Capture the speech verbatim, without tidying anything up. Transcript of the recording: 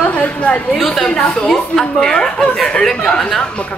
Lutem këtu, atëherë, atëherë, Regana më ka.